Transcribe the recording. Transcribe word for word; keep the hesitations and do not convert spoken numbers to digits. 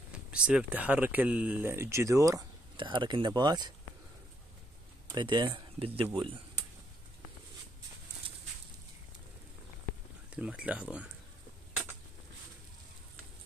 بسبب تحرك الجذور، تحرك النبات، بدأ بالذبول مثل ما تلاحظون.